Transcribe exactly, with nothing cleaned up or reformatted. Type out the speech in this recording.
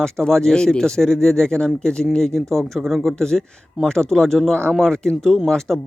মাছটা বাজিয়ে ছিপটা ছেড়ে দিয়ে দেখেন আমি কেচিং নিয়ে কিন্তু অংশগ্রহণ করতেছি মাছটা তোলার জন্য। আমার কিন্তু মাছটা।